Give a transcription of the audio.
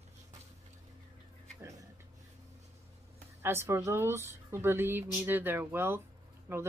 Wait a minute. As for those who believe, neither their wealth nor